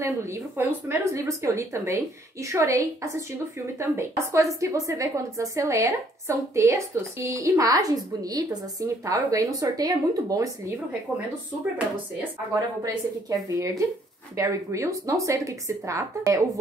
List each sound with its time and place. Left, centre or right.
0.6 s a woman's voice: right
12.8 s a woman's voice: right